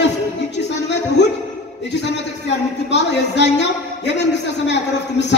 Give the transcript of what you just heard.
ይቺ ሰንበት እሑድ፣ ይቺ ሰንበት ክርስቲያን የምትባለው የዛኛው የመንግስተ ሰማያት እረፍት ምሳሌ።